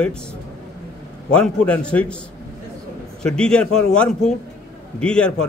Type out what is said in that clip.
Warm food and sweets. So desire for warm food, desire for